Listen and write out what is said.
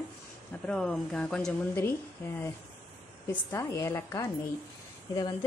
அப்புறம் கொஞ்சம் முந்திரி, பிஸ்தா, ஏலக்காய், நெய். இதை வந்து